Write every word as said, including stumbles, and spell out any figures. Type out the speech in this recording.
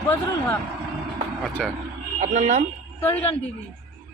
বজরুল হক। আচ্ছা। আপনার নাম? তহিরন বিবি।